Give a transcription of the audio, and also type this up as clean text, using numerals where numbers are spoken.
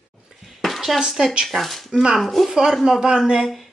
Ciasteczka mam uformowane.